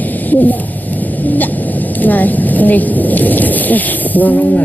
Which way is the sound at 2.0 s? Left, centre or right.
Left.